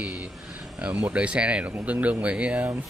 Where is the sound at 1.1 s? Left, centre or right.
Right.